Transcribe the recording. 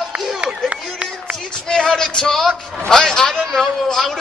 You, if you didn't teach me how to talk, I don't know, I would.